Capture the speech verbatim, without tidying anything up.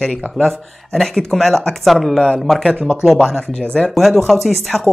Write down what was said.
شركة خلاف. أنا حكيت لكم على أكثر الماركات المطلوبة هنا في الجزائر، وهادو خاوتي يستحقوا.